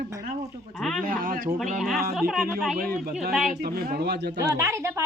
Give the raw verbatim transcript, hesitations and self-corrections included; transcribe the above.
એટલે આ છોકરાને, આ દીકરીઓ ભાઈ બધા તમે ભણવા જતા રહો. દાડી દફા.